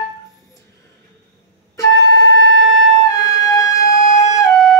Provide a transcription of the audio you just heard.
(no speech)